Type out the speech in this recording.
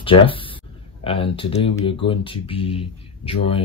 Jeff, and today we are going to be drawing.